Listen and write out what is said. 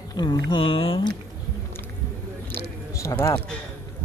Sarap.